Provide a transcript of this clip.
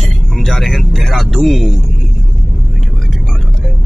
हम जा रहे हैं देहरादून। देखिए कहाँ जाते हैं।